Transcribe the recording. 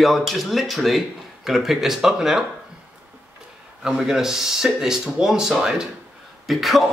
We are just literally going to pick this up and out, and we're going to sit this to one side because